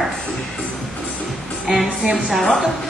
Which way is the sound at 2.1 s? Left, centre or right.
Centre.